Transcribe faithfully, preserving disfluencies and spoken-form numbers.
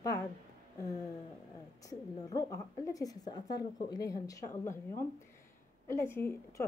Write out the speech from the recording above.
بعض الرؤى التي سأتطرق إليها إن شاء الله اليوم، التي.